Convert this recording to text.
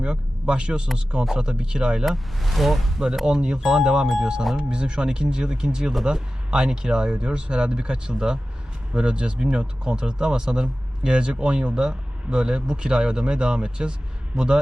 Yok. Başlıyorsunuz kontrata bir kirayla. O böyle 10 yıl falan devam ediyor sanırım. Bizim şu an ikinci yıl, ikinci yılda da aynı kirayı ödüyoruz. Herhalde birkaç yılda böyle ödeyeceğiz. Bilmiyorum kontratı ama sanırım gelecek 10 yılda böyle bu kirayı ödemeye devam edeceğiz. Bu da